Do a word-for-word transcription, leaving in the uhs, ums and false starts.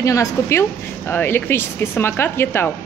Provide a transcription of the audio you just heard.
У нас купил электрический самокат Етал.